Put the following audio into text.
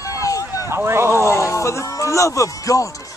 Oh, for the love of God!